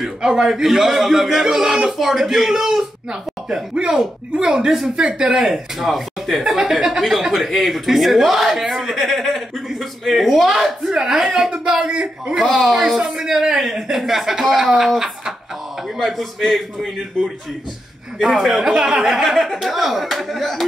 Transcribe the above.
All right, if you never allowed to fart again. If you lose, nah, fuck that. We gon' disinfect that ass. Nah, fuck that. Fuck that. We gonna put an egg between. What? We gonna put some eggs. What? You gotta hang up the balcony and we gonna spray something in that ass. Pause. We might put some eggs between his booty cheeks. No, yeah.